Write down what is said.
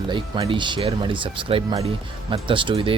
Like ಮಾಡಿ, share ಮಾಡಿ, subscribe ಮಾಡಿ. ಮತ್ತಷ್ಟು ಇದೇ.